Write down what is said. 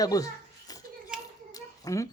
घुस. हं?